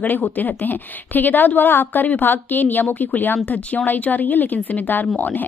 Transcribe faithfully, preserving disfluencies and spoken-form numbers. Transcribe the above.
झगड़े होते रहते हैं। ठेकेदार द्वारा आबकारी विभाग के नियमों की खुलेआम धज्जियां उड़ाई जा रही है, लेकिन जिम्मेदार मौन है।